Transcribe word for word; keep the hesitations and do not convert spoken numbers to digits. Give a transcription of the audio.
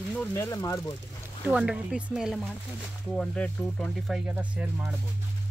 ಇನ್ನೂರು ಮೇಲೆ ಮಾಡ್ಬೋದು. Two hundred rupees ಮೇಲೆ ಮಾಡ್ಬೋದು. Two hundred, two twenty ಫೈವ್ಗೆಲ್ಲ sale ಮಾಡ್ಬೋದು.